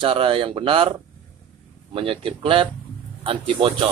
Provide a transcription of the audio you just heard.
Cara yang benar menyekir klep anti bocor.